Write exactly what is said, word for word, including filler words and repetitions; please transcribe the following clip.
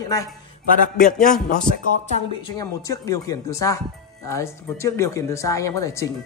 Hiện nay. Và đặc biệt nhá, nó sẽ có trang bị cho anh em một chiếc điều khiển từ xa. Đấy, một chiếc điều khiển từ xa anh em có thể chỉnh.